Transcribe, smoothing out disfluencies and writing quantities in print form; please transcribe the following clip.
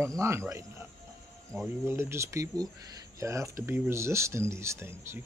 Line right now. All you religious people, you have to be resisting these things. You